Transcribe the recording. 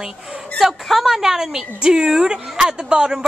So come on down and meet Dude at the Baldwin.